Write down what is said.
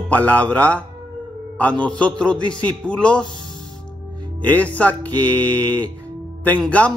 Palabra a nosotros discípulos es a que tengamos.